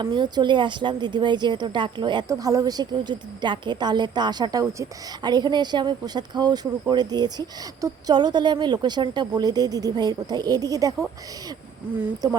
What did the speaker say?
আমিও চলে আসলাম, দিদিভাই যেহেতু ডাকলো, এত ভালোবেসে কেউ যদি ডাকে তাহলে তো আসাটা উচিত। আর এখানে এসে আমি প্রসাদ খাওয়াও শুরু করে দিয়েছি। তো চলো তাহলে আমি লোকেশনটা বলে দিই দিদিভাইয়ের কোথায়। এদিকে দেখো তোমার।